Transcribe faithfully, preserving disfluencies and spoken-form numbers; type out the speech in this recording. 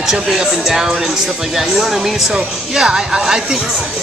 Jumping up and down and stuff like that. You know what I mean? So yeah, I, I, I think.